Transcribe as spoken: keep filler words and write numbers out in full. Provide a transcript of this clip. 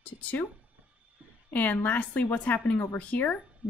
to two. And lastly, what's happening over here?